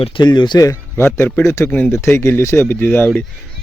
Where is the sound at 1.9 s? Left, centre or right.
Left.